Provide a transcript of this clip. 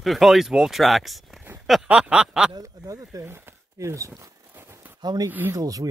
Look at all these wolf tracks. Another thing is how many eagles we